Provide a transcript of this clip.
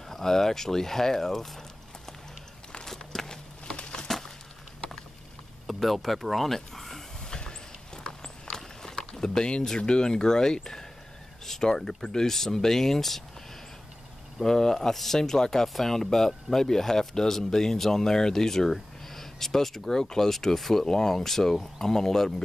I actually have a bell pepper on it. The beans are doing great, starting to produce some beans. It seems like I found about maybe a half dozen beans on there. These are supposed to grow close to a foot long, so I'm going to let them